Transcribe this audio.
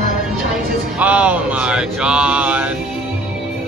Oh my god.